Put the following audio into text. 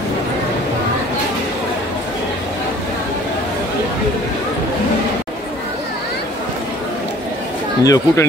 இங்கே கூட்டம்.